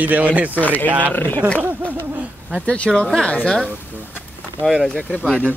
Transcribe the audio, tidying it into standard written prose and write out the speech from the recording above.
Gli devo nessun ricambio. Ma te ce l'ho a casa? No, era già crepata.